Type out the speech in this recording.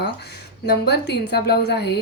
Number 3चा blouse आहे.